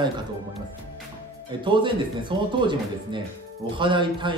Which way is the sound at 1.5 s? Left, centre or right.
Centre.